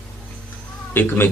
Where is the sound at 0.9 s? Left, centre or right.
Left.